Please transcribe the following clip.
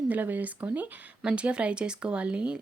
ఇందులో వేసుకొని మంచిగా ఫ్రై చేసుకోవాలి.